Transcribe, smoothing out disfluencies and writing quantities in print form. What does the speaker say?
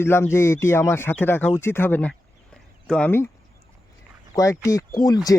বুঝলাম যে এটি আমার সাথে রাখা উচিত হবে না। তো আমি কয়েকটি কুলচে।